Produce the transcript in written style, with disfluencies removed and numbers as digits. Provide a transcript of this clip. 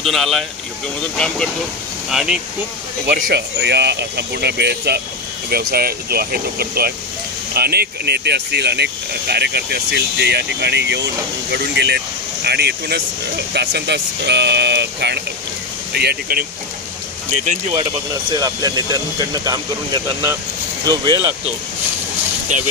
मधून आला आहे, युपीमधून काम करतो आणि खूप वर्ष या संपूर्ण भेळचा व्यवसाय जो आहे तो करतो आहे. अनेक नेते असतील, अनेक कार्यकर्ते असतील जे या ठिकाणी येऊन घडून गेलेत आणि इथूनच तासनतास या ठिकाणी नेत्यांची वाट बघणं असेल, आपल्या नेत्यांकडनं काम करून घेताना जो वेळ लागतो त्या.